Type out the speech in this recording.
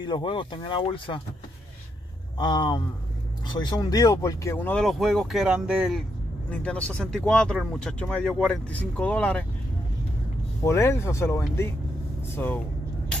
Y los juegos están en la bolsa. So hizo un deal porque uno de los juegos que eran del Nintendo 64, el muchacho me dio $45 por él, so se lo vendí. So,